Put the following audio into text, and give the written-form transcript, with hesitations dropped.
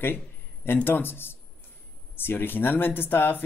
¿Ok? Entonces, si originalmente estaba